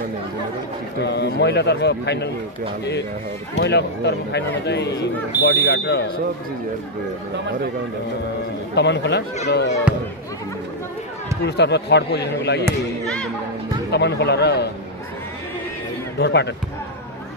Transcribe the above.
महिलातर्फ फाइनलमा चाहिँ बडीगार्ड र तमान खोला र पुरुषतर्फ थर्ड पोजिसनको लागि तमान खोला र ढोरपाटन।